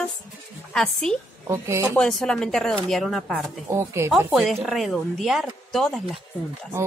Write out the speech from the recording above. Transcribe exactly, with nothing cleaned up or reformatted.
Así, Okay. O puedes solamente redondear una parte. Okay, o puedes redondear todas las puntas.